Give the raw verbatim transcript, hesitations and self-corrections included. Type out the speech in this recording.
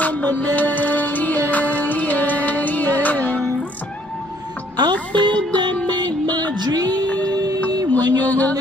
Yeah, yeah, yeah. I feel that made my dream when you're really.